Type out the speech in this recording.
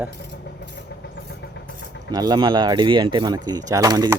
నల్లమల అడవి అంటే మనకి చాలామందికి.